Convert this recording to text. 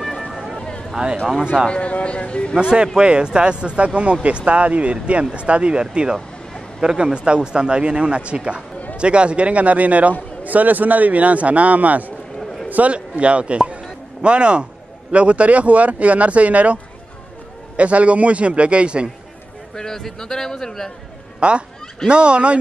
A ver, vamos a... No sé, pues, esto está como que está divirtiendo, está divertido. Creo que me está gustando. Ahí viene una chica. Chicas, si quieren ganar dinero, solo es una adivinanza, nada más. Solo... Ya, ok. Bueno, ¿les gustaría jugar y ganarse dinero? Es algo muy simple, ¿qué dicen? Pero si no tenemos celular. ¿Ah? No, no hay